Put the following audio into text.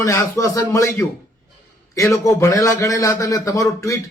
આશ્વાસન મળી ગયું. એ લોકો ભણેલા ગણેલા હતા એટલે તમારું ટ્વીટ.